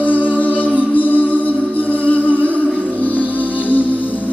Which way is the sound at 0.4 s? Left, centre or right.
Left.